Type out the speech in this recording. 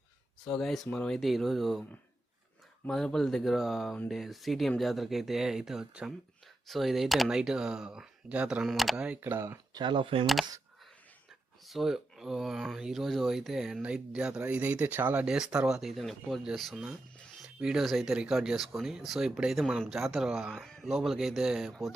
So guys, మనమైతే ఈరోజు మదనపల్లి దగ్గర ఉండే సిటిఎం జాతరకి అయితే వచ్చాం. సో ఇదైతే నైట్ జాతర అనమాట. ఇక్కడ చాలా ఫేమస్. సో ఈరోజు అయితే నైట్ జాతర. ఇదైతే చాలా డేస్ తర్వాత అయితే నేను పోస్ట్ చేస్తున్నా వీడియోస్ అయితే రికార్డ్ చేసుకొని. సో ఇప్పుడైతే మనం జాతర లోపలికి అయితే పోతాం.